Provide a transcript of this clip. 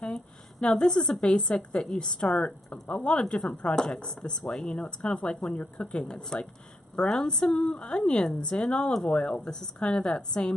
Okay, now this is a basic that you start a lot of different projects this way. You know, it's kind of like when you're cooking, it's like brown some onions in olive oil. This is kind of that same.